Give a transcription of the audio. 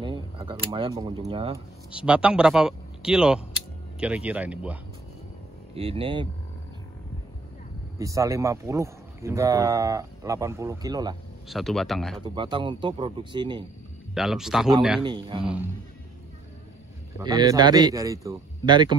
Ini agak lumayan pengunjungnya. Sebatang berapa kilo kira-kira ini buah? Ini bisa 50 hingga 80 kilo lah. Satu batang ya? Satu batang untuk produksi ini. Dalam setahun ya? Ini, ya. Dari itu. Dari.